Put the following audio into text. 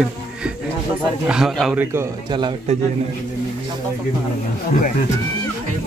Auri ko chalao taji na.